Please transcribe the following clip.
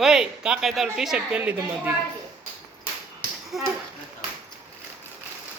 ઓય કાકાએ તારું ટી શર્ટ પહેરી લીધું, મારી.